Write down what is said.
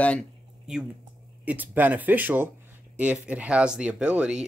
Then it's beneficial if it has the ability.